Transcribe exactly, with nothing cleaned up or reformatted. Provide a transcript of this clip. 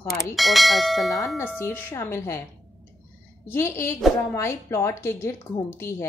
बुखारी और अरसलान नसीर शामिल हैं। ये एक ड्रामाई प्लॉट के गिर्द घूमती है।